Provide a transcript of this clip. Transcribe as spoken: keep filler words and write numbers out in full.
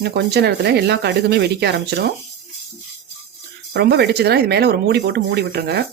இன்னும் கொஞ்ச நேரத்தில் எல்லா கடுகுமே வெடிக்க ஆரம்பிச்சிடும். ரொம்ப வெடிச்சதுன்னா இது மேலே ஒரு மூடி போட்டு மூடி விட்டுருங்க.